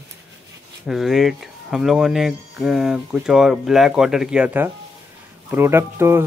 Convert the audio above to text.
Red हम लोगों ने कुछ और ब्लैक ऑर्डर किया था। प्रोडक्ट तो।